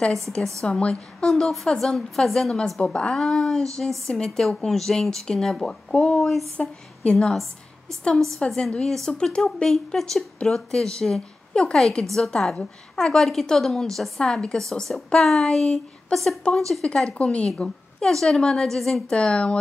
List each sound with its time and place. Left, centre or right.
0.1 s speech: centre
3.2 s a woman's voice: centre; by 7.2 s left
7.2 s speech: centre
8.5 s a woman's voice: centre
16.8 s speech: centre